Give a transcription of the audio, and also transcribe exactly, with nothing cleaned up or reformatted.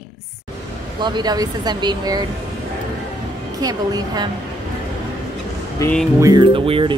Lovey Dovey says I'm being weird. Can't believe him. Being weird, the weirdest.